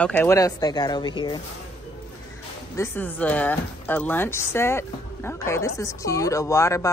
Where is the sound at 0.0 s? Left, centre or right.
Centre.